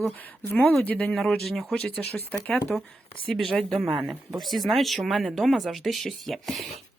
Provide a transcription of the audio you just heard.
З молоді день народження, хочеться щось таке, то всі біжать до мене, бо всі знають, що в мене вдома завжди щось є.